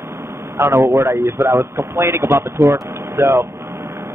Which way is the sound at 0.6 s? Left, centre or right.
Right.